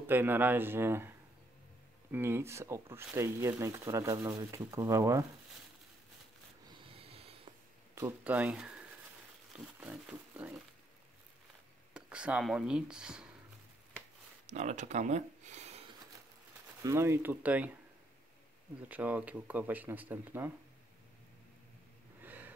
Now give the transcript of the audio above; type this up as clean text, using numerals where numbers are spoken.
Tutaj na razie nic, oprócz tej jednej, która dawno wykiełkowała. Tutaj, tutaj, tutaj tak samo nic. No ale czekamy. No i tutaj zaczęła kiełkować następna.